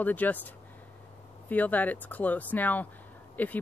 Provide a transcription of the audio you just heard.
To just feel that it's close. Now, if you